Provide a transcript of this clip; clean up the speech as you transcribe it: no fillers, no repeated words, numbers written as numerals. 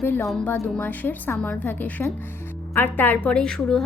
লম্বা 2 মাসের summer vacation, আর তারপরেই শুরু।